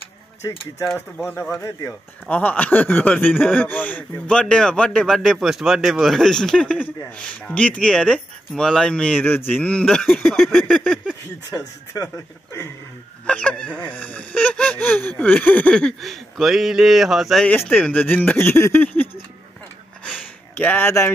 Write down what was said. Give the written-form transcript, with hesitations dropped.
ठिक खिच्चा जस्तो बन्द गर्ने त्यो। अह, गर्दिनँ। बर्थडेमा birthday post, birthday post. गीत के अरे? मलाई मेरो जिन्दगी। कहिले हँसाए यस्तै हुन्छ जिन्दगी। क्या दामी।